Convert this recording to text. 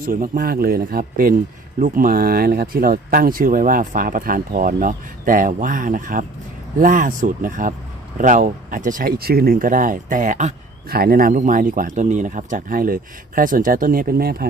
สวยมากๆเลยนะครับ เป็นลูกไม้นะครับที่เราตั้งชื่อไว้ว่าฟ้าประทานพรเนาะแต่ว่านะครับล่าสุดนะครับ เราอาจจะใช้อีกชื่อหนึ่งก็ได้ แต่อ่ะขายในนามลูกไม้ดีกว่าต้นนี้นะครับ จัดให้เลย ใครสนใจต้นนี้เป็นแม่พันธุ์